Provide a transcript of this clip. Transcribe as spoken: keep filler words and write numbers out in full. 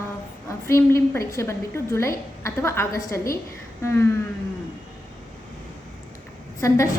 Prelim ಪರೀಕ್ಷೆ ಬಂದುಬಿಟ್ಟು July ಅಥವಾ ಆಗಸ್ಟಲ್ಲಿ. ಸಂದರ್ಶನ.